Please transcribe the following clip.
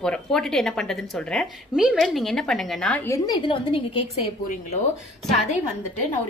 போறோம். போட்டுட்டு என்ன பண்றதுன்னு சொல்றேன். மீன்வெல் நீங்க என்ன பண்ணுங்கன்னா, எந்த இதுல வந்து நீங்க கேக் செய்ய போறீங்களோ ஸோ அதை வந்துட்டு நான் ஒரு